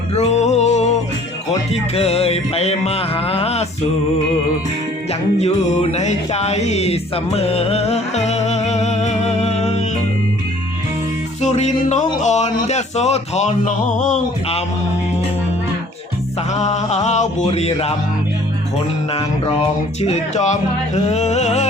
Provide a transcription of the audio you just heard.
รู้ คนที่เคยไปมาหาสู่ ยังอยู่ในใจเสมอ สุรินทร์น้องอ่อนยโสธรน้องอ่ำสาวบุรีรัมย์คนนางรองชื่อจอมเคย